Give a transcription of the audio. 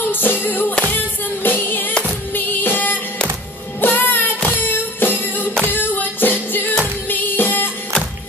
You answer me, yeah. Why do you do what you do to me, yeah?